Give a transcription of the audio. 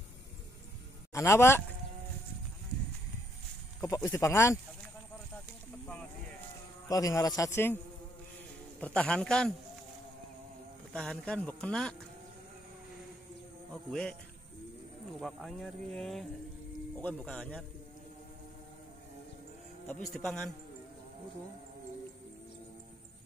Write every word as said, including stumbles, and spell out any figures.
Ana, Pak? Kok wis dipangan? Kok lagi ngarat cacing? Pertahankan. Pertahankan, mbok kena. Oh, gue. Buka anyar ya. Oh, gue buka anyar. Tapi wis dipangan. Burung.